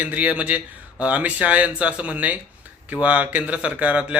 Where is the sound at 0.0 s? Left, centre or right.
Right.